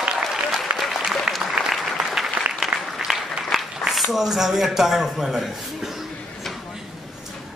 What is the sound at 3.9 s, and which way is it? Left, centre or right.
A man's voice, centre.